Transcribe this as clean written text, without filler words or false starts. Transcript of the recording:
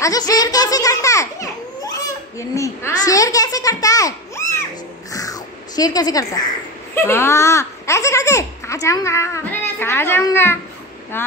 अच्छा शेर कैसे करता है? शेर कैसे करता है? शेर कैसे करता है? हाँ ऐसे करते, खा जाऊंगा खा जाऊंगा।